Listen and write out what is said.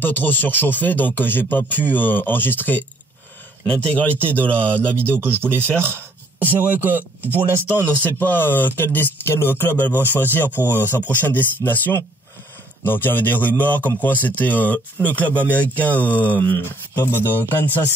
Peu trop surchauffé, donc j'ai pas pu enregistrer l'intégralité de la vidéo que je voulais faire. C'est vrai que pour l'instant, on ne sait pas quel club elle va choisir pour sa prochaine destination. Donc il y avait des rumeurs comme quoi c'était le club américain club de Kansas.